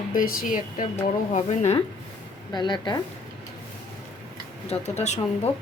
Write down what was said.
বেশি একটা বড় হবে না বেলাটা, যতটা সম্ভব।